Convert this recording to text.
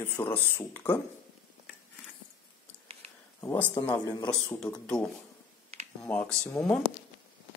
Рассудка. Восстанавливаем рассудок до максимума.